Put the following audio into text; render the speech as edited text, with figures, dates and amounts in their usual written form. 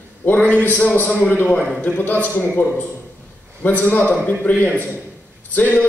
Органів місцевого самоврядування, депутатському корпусу, меценатам, підприємцям. В цей